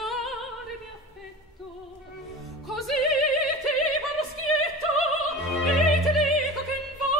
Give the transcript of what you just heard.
Mi affetto, così ti parlo schietto e ti dico che in